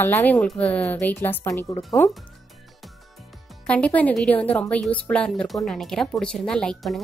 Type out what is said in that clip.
நல்லாவே உங்களுக்கு weight loss பண்ணி கொடுக்கும். கண்டிப்பாக இந்த வீடியோ வந்து ரொம்ப யூஸ்ஃபுல்லாக இருந்திருக்கும்னு நினைக்கிறேன். பிடிச்சிருந்தா லைக் பண்ணுங்கள்.